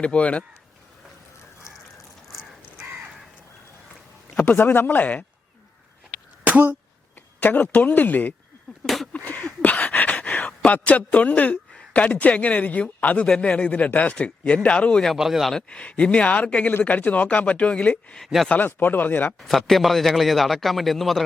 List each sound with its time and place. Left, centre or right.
0.0 s a man's voice: left
4.4 s speech: left
6.4 s a sound: right
7.3 s a man's voice: left
9.1 s a sound: left
10.7 s a man's voice: left
15.1 s a man's voice: centre
15.5 s a man's voice: centre
17.9 s speech: centre
18.5 s speech: left
19.4 s a man's voice: centre